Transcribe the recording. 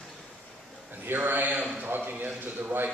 And here I am talking into the right.